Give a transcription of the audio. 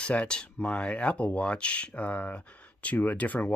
Set my Apple Watch to a different